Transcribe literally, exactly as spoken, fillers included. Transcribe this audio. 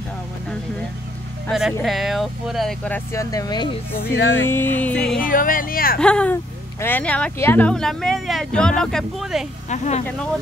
Estaba buena la idea. Pero este es pura decoración de México, mira. Sí. Sí, y yo venía, venía a maquillar a una media, yo lo que pude. Ajá. Porque no.